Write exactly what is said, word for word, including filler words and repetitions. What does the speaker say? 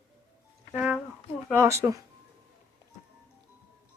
Ja, po prostu.